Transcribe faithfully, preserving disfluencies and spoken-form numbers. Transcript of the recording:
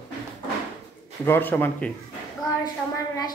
গড় সমান কি? গড় সমান।